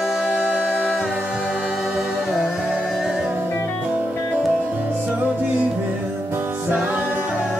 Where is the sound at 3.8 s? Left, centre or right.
Right.